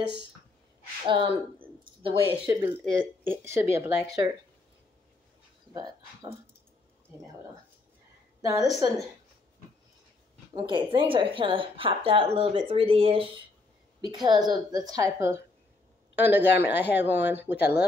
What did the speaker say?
This, the way it should be, it should be a black shirt. But, maybe hold on. Now this one, okay, things are kind of popped out a little bit 3D-ish because of the type of undergarment I have on, which I love.